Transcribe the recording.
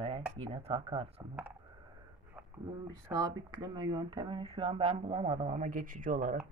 Yine takarsınız. Bunun bir sabitleme yöntemini şu an ben bulamadım ama geçici olarak.